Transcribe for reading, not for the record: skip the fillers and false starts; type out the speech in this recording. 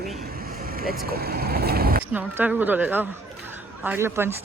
Let's go. ನೋಡ್ತಾ ಇರ್ಬೋದು, ಅಲ್ಲೆಲ್ಲ ಆಗಲೇ ಪಂಚ್.